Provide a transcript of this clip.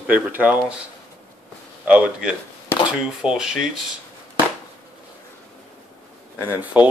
Paper towels. I would get two full sheets and then fold.